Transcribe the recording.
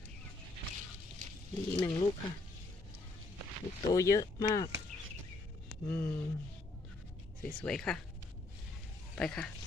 นี่อีกหนึ่งลูกค่ะ ลูกโตเยอะมาก สวยๆค่ะ ไปค่ะ